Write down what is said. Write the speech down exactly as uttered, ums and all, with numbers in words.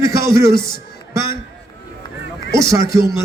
Kaldırıyoruz. Ben o şarkıyı onlara